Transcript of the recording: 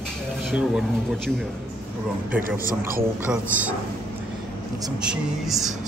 Sure wasn't what you had. We're going to pick up some cold cuts and some cheese.